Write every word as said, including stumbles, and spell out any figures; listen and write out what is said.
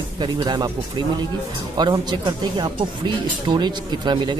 करीब रैम आपको फ्री मिलेगी। और हम चेक करते हैं कि आपको फ्री स्टोरेज कितना मिलेगा।